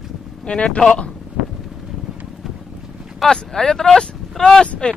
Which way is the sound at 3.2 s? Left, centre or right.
Centre.